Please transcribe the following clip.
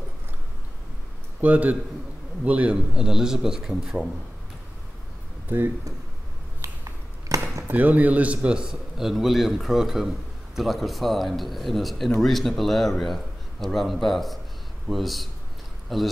Where did William and Elizabeth come from? The only Elizabeth and William Crocombe that I could find in a reasonable area around Bath was Elizabeth.